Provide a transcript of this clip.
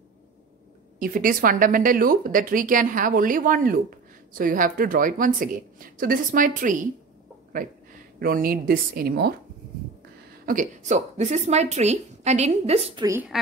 If it is fundamental loop, the tree can have only one loop. So you have to draw it once again. So this is my tree, right? You don't need this anymore. Okay, so this is my tree, and in this tree,